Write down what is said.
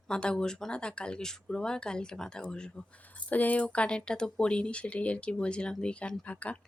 মাথা ঘষবো না, তা কালকে শুক্রবার, কালকে মাথা ঘষবো। তো যাই হোক, কানেরটা তো পরিনি, সেটাই আর কি বলছিলাম, দুই কান ফাঁকা।